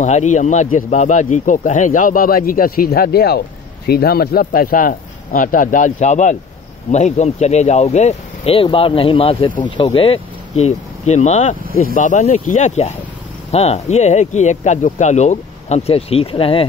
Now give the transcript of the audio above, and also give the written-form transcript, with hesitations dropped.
तुम्हारी अम्मा जिस बाबा जी को कहें जाओ बाबा जी का सीधा दे आओ, सीधा मतलब पैसा, आटा, दाल, चावल, वहीं तुम चले जाओगे। एक बार नहीं माँ से पूछोगे कि माँ इस बाबा ने किया क्या है। हाँ, ये है कि एक का दुक्का लोग हमसे सीख रहे हैं।